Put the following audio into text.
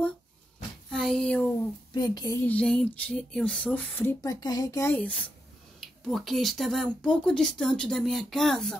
Aí eu peguei, gente, eu sofri para carregar isso, porque estava um pouco distante da minha casa.